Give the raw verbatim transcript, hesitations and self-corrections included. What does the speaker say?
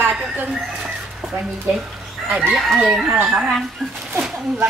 Cho cưng. Còn gì chị? Ai biết ăn liền hay là không ăn?